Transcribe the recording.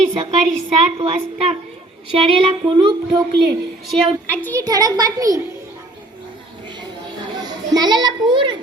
सकाळी 7 वाजता शाळेला कुलूप ठोकले. आजची ठळक बातमी. नाल्याला पूर.